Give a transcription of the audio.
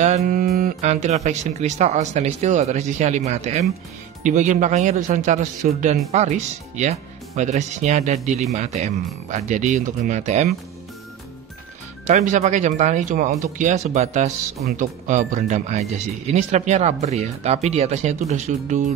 Dan anti reflection crystal all stainless steel, water resistnya 5 ATM. Di bagian belakangnya ada tulisan Charles Jourdan Paris ya. Water resistnya ada di 5 ATM. Jadi untuk 5 ATM kalian bisa pakai jam tangan ini cuma untuk ya sebatas untuk berendam aja sih. Ini strapnya rubber ya, tapi di atasnya itu udah